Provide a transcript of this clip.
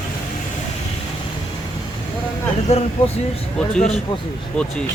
এটা ধরুন 25, এটা 25। ধরুন 25। 25।